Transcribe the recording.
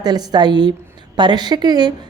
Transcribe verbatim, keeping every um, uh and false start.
తెలుస్తాయి? పరీక్షకి.